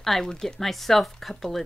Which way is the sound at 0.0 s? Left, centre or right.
Centre.